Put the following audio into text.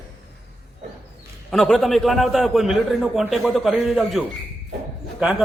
અને ભલે તમે એકલા ના આવતા હોય, કોઈ મિલિટરીનો કોન્ટેક્ટ હોય તો કરી આવજો, કારણ કે.